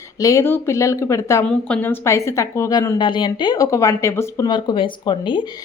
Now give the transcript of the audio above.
లేదు పిల్లలకి పెడతాము కొంచెం స్పైసీ తక్కువగా ఉండాలి అంటే ఒక 1 టేబుల్ స్పూన్ వరకు వేసుకోండి.